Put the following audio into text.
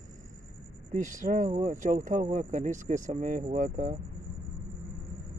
तीसरा हुआ, चौथा हुआ कनिष्क के समय हुआ था।